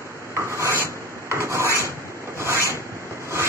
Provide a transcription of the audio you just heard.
(no speech)